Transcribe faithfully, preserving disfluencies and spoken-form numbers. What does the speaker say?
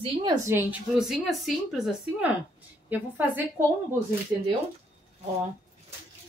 Blusinhas, gente, blusinhas simples assim, ó. Eu vou fazer combos, entendeu? Ó.